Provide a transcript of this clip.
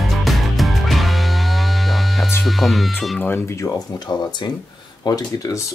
Ja, herzlich willkommen zum neuen Video auf Motaba 10. Heute geht es